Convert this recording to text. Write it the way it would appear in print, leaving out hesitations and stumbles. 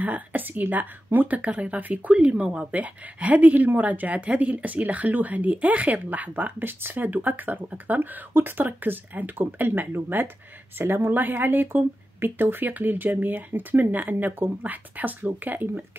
أسئلة متكررة في كل مواضيع. هذه المراجعات، هذه الأسئلة خلوها لآخر لحظة باش تستفادوا أكثر وأكثر وتتركز عندكم المعلومات. سلام الله عليكم، بالتوفيق للجميع. نتمنى أنكم راح تتحصلوا.